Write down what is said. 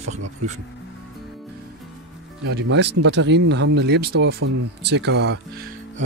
Einfach überprüfen. Ja, die meisten Batterien haben eine Lebensdauer von ca.